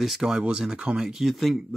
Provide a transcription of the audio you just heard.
This guy was in the comic. You'd think